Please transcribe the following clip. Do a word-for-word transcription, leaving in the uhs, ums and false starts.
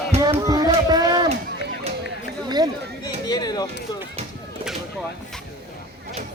T M T ได้แต้ม